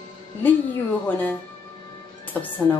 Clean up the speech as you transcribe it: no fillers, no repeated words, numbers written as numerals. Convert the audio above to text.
ልዩ የሆነ ጥብስ ነው።